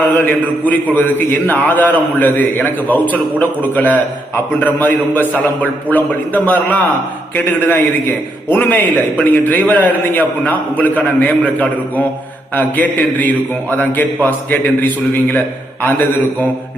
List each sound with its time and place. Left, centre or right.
0.1 s a man's voice: left